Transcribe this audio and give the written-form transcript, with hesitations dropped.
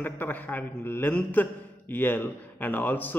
Conductor having length L and also.